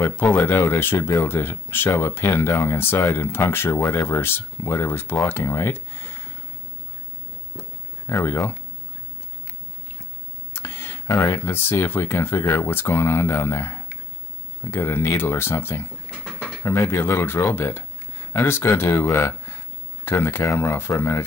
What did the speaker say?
I pull it out, I should be able to shove a pin down inside and puncture whatever's blocking, right? There we go. All right, let's see if we can figure out what's going on down there. I got a needle or something, or maybe a little drill bit. I'm just going to turn the camera off for a minute.